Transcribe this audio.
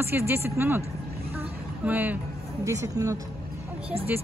Нас есть 10 минут. Мы 10 минут здесь.